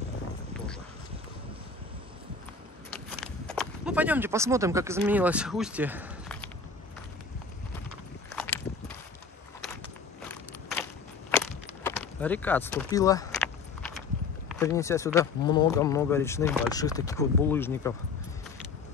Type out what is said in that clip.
Тоже. Ну, пойдемте посмотрим, как изменилось устье. Река отступила, принеся сюда много-много речных больших таких вот булыжников.